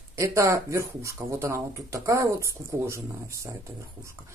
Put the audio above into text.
Это верхушка. Вот она вот тут такая вот скукоженная вся эта верхушка.